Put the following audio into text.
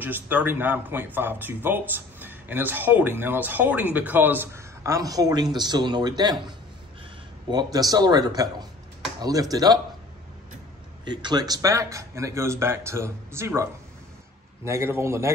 Just 39.52 volts, and it's holding. Now it's holding because I'm holding the solenoid down. Well, the accelerator pedal. I lift it up, it clicks back, and it goes back to zero. Negative on the negative.